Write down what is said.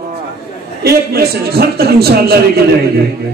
एक मैसेज घर तक इंशाअल्लाह लेके जाएंगे।